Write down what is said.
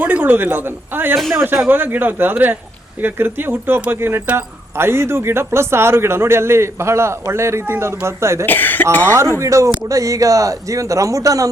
ನೋಡಿಕೊಳ್ಳುವುದಿಲ್ಲ ಅದನ್ನು. ಆ ಎರಡನೇ ವರ್ಷ ಆಗುವಾಗ ಗಿಡ ಹೋಗ್ತದೆ. ಆದರೆ ಈಗ ಕೃತಿಯ ಹುಟ್ಟುಹಬ್ಬಕ್ಕೆ ನೆಟ್ಟ 5 ಗಿಡ ಪ್ಲಸ್ 6 ಗಿಡ ನೋಡಿ, ಅಲ್ಲಿ ಬಹಳ ಒಳ್ಳೆಯ ರೀತಿಯಿಂದ ಅದು ಬರ್ತಾ ಇದೆ. ಆ 6 ಗಿಡವೂ ಕೂಡ ಈಗ ಜೀವಂತ. ರಂಬುಟಾನ್.